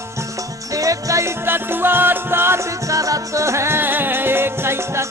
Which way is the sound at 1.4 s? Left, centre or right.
Right.